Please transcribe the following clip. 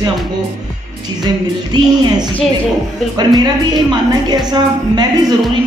हमको चीज़ें मिलती ही हैं सीखने को। पर मेरा भी यही मानना है कि ऐसा मैं भी ज़रूरी।